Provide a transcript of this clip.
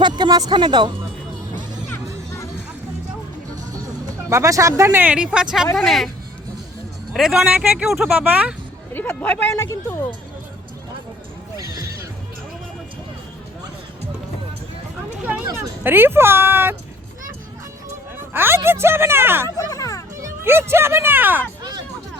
রিফাতকে মাঝখানে দাও। বাবা সাবধানে, রিফাত সাবধানে। রেদওয়ান একে একে উঠো বাবা। রিফাত ভয় পায় না কিন্তু। রিফাত, আর কিচ্ছু হবে না, কিচ্ছু হবে না।